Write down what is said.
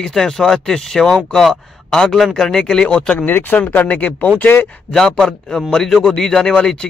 चिकित्सा स्वास्थ्य सेवाओं का आकलन करने के लिए औचक निरीक्षण करने के पहुंचे, जहां पर मरीजों को दी जाने वाली।